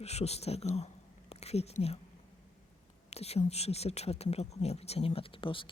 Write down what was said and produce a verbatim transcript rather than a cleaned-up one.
Szóstego kwietnia w tysiąc sześćset czwartym roku miał widzenie Matki Boskiej.